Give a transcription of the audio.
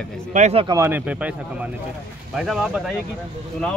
पैसा कमाने पे, पैसा कमाने पे। भाई साहब आप बताइए कि चुनाव।